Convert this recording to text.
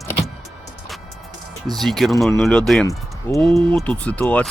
Зікер 001. О, тут ситуація.